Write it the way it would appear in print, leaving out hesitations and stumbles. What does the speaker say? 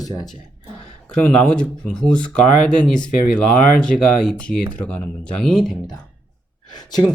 써야지. 그러면 나머지 부분 whose garden is very large가 이 뒤에 들어가는 문장이 됩니다. 지금.